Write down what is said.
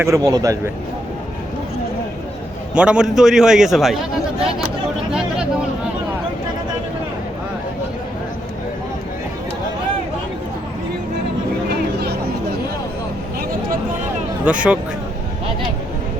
করে বলদ আসবে। মোটামুটি তৈরি হয়ে গেছে ভাই। দর্শক।